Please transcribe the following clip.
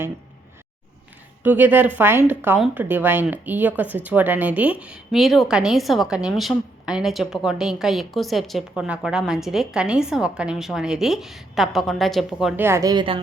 Together find count divine. ఈ యొక్క switch word అనేది మీరు కనీసం ఒక నిమిషం అయినా చెప్పుకోండి. ఇంకా ఎక్కువసేపు చెప్పుకున్నా కూడా మంచిదే. కనీసం ఒక్క నిమిషం అనేది తప్పకుండా చెప్పుకోండి. అదేవిధంగా.